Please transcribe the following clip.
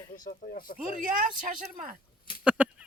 Dur ya, şaşırma.